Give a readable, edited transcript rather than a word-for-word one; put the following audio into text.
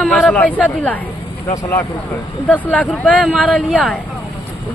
हमारा पैसा दिला है। 10 लाख रुपए। 10 लाख रुपए हमारा लिया है।